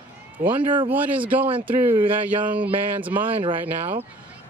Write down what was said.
Wonder what is going through that young man's mind right now.